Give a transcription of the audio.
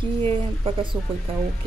Kie mpaka supu ikauke.